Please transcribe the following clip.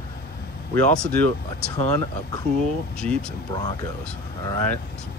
We also do a ton of cool Jeeps and Broncos, all right?